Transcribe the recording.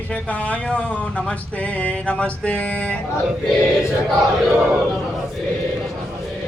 కాయో నమస్తే నమస్తే.